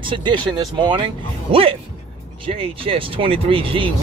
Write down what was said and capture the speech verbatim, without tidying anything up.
Edition this morning with J H S twenty-three G.